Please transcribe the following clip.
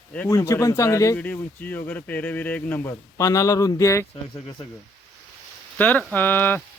उंची पण चांगली आहे. जाडी, उंची वगैरे, पेरे बिरे एक नंबर. पानाला रुंदी आहे. सगळं सगळं सगळं. तर.